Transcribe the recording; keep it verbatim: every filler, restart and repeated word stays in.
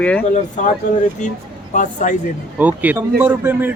Colour सहा colour येतील, पाच साईज येतील. ओके. शंभर रुपये.